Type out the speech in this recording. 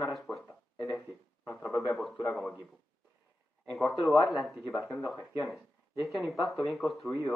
Respuesta, es decir, nuestra propia postura como equipo. En cuarto lugar, la anticipación de objeciones. Y es que un impacto bien construido.